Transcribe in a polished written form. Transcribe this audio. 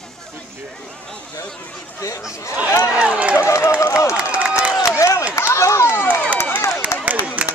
Good kick. Go, go, go, go, go! Nail it! Boom! There you go.